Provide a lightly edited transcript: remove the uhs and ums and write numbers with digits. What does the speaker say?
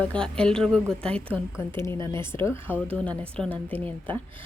ಇವಾಗ ಎಲ್ರಿಗೂ ಗೊತ್ತಾಯಿತು ಅಂದ್ಕೊತೀನಿ ನನ್ನ ಹೆಸರು. ಹೌದು, ನನ್ನ ಹೆಸರು ನಂದಿನಿ ಅಂತ.